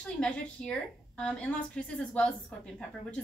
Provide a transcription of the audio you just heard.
Actually measured here in Las Cruces as well as the scorpion pepper, which is